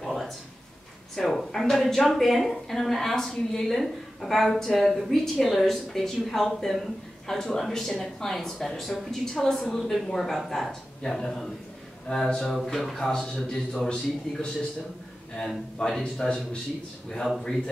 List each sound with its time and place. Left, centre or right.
0.0 s a sound: centre
1.1 s a woman's voice: centre
13.8 s a man's voice: centre
15.3 s a man's voice: centre